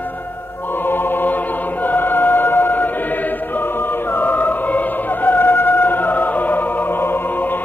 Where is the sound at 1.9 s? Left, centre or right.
Left.